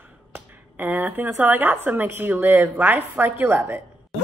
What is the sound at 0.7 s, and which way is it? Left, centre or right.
A woman's voice, right.